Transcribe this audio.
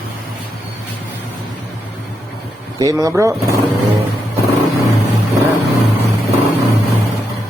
Okay mga bro. So, yan.